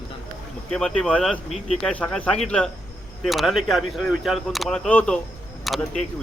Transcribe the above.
मुख्यमंत्री महोदयांना मी जे काय सांगायला सांगितलं, ते म्हणाले की आम्ही सगळे विचार करून तुम्हाला कळवतो. आता ते.